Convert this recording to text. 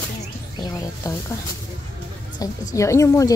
Giờ tới coi. Giờ như mua.